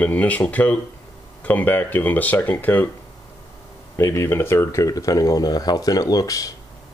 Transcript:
An initial coat, come back, give them a second coat, maybe even a third coat depending on how thin it looks.